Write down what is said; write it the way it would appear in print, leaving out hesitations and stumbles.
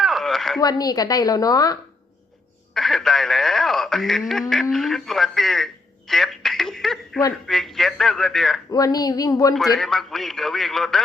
ว งวดนี้ก็ได้แล้วเนาะ ได้แล้ว งวดนี้ 7 งวด วิ่ง 7 เด้องวดนี้ งวดนี้วิ่งบน 7 ผู้ใดมักวิ่งก็วิ่งโลดเด้